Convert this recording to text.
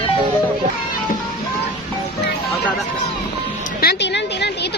Nanti, nanti, nanti itu.